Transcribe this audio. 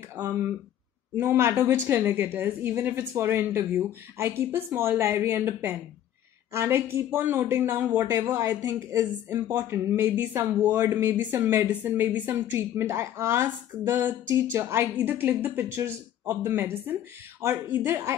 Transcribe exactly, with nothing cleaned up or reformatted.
Um, no matter which clinic it is, even if it's for an interview, I keep a small diary and a pen. And I keep on noting down whatever I think is important. Maybe some word, maybe some medicine, maybe some treatment. I ask the teacher, I either click the pictures of the medicine or either I